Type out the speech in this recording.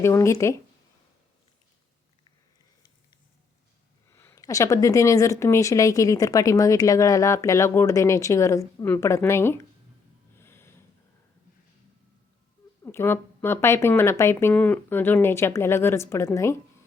देऊन घेते. अशा पद्धतीने जर तुम्ही शिलाई केली तर पाठीमागीतल्या गळ्याला आपल्याला गोड देण्याची गरज पडत नाही किंवा पायपिंग म्हणा, पायपिंग जोडण्याची आपल्याला गरज पडत नाही.